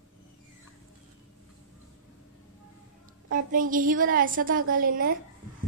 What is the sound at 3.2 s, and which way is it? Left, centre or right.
Speech, right.